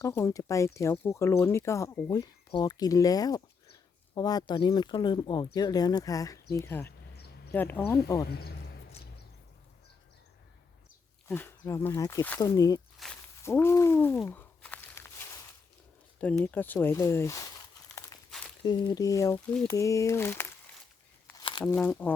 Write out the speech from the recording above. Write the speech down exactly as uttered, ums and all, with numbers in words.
ก็คงจะไปแถวภูกระโลนนี่ก็โอ้ยพอกินแล้ว เพราะว่าตอนนี้มันก็เริ่มออกเยอะแล้วนะคะ นี่ค่ะ ยอดอ่อนอ่อน อ่ะเรามาหาเก็บต้นนี้ โอ้ ต้นนี้ก็สวยเลย คือเดียวคือเดียว กำลังออก